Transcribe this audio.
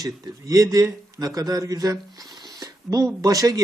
Eşittir 7. Ne kadar güzel. Bu başa